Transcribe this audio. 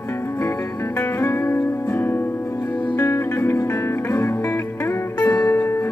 (no speech)